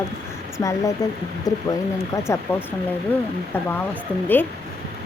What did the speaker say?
Smell అయితే ఇద్దరిపోయింది, ఇంకా చెప్పవసరం లేదు, అంత బాగా వస్తుంది.